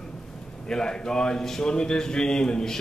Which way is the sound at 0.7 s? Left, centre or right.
Centre.